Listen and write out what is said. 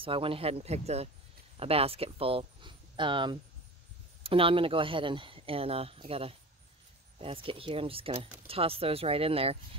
So I went ahead and picked a basket full. And now I'm going to go ahead and I got a basket here. I'm just going to toss those right in there.